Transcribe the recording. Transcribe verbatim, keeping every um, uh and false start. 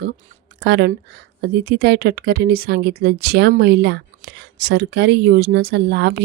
कारण अदितीताई तटकरे यांनी सांगितलं, ज्या महिला सरकारी योजनाचा लाभ.